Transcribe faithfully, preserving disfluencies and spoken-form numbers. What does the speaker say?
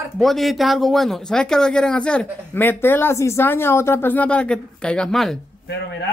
Vos dijiste algo bueno. ¿Sabes qué es lo que quieren hacer? Meter la cizaña a otra persona para que caigas mal. Pero mira.